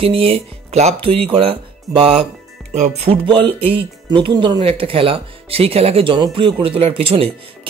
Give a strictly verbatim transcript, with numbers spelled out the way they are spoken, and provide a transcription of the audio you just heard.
নিয়ে ক্লাব তৈরি করা বা ফুটবল এই নতুন ধরনের একটা খেলা, সেই খেলাকে জনপ্রিয় করে তোলার পেছনে।